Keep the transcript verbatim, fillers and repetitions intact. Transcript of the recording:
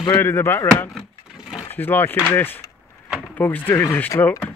Bird in the background. She's liking this. Bug's doing this, look.